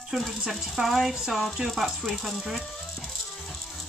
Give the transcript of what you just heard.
275, so I'll do about 300.